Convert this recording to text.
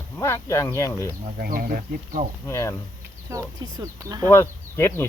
มากอย่างแห้งเลย มากันแห้งเลย 79 แม่น ชอบที่สุดนะคะ เพราะว่าเจ็ดนี่